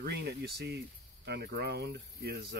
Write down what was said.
Green that you see on the ground is